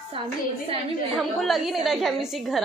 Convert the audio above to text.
हमको लग ही नहीं रहा कि हम इसी घर।